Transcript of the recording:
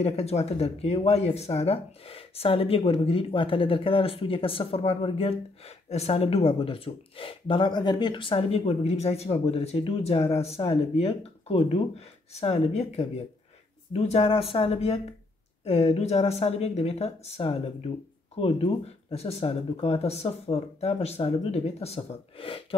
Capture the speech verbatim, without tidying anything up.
وێنەکە جوانتر دەربکەوێ. Y یەکسانە سالب یەک وەربگرین، واتە لە دەرکەدا لە ستودیەکە سفرمان وەرگرت، سالب دوومان بۆ دەرچوو. بەڵام ئەگەر بێت و سالب یەک وەربگرین بزانین چیمان بۆ دەرچێت. دوو جاران سالب یەک کۆ دوو سالب یەک کەم یەک، دوو جاران سالب یەک، دوو جاران سالب یەک دەبێتە سالب دوو کۆ دوو لەسەر سالب دوو، کەواتە سفر دابەش سالب دوو دەبێتە سفر.